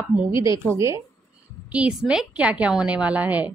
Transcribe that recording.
आप मूवी देखोगे कि इसमें क्या क्या होने वाला है।